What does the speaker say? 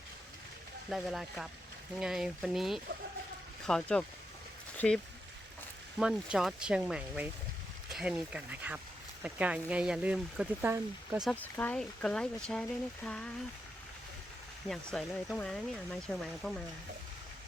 ได้เวลากลับยังไงวันนี้ ขอจบ คลิป ม่อนจอร์จเชียงใหม่ไว้ แค่นี้กันนะครับแล้วก็ยังไงอย่าลืมกดติดตาม กด subscribe กดไลค์ กดแชร์ด้วยนะครับ อย่างสวยเลยต้องมานะเนี่ย มาเชียงใหม่ก็ต้องมา